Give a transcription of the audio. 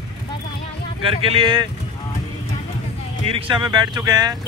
घर के लिए ई रिक्शा में बैठ चुके हैं।